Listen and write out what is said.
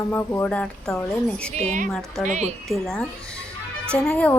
ಓಡಾಡ್ತಾವಳೆ. Next ಏನು ಮಾಡ್ತಾಳೋ ಗೊತ್ತಿಲ್ಲ. ಚೆನ್ನಾಗೇ.